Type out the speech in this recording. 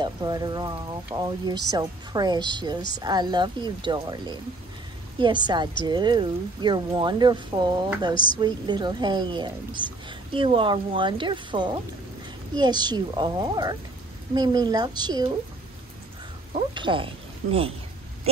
Butteroff. Oh, you're so precious. I love you, darling. Yes, I do. You're wonderful. Those sweet little hands. You are wonderful. Yes, you are. Mimi loves you. Okay, now.